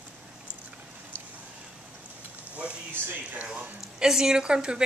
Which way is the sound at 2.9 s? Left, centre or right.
Right.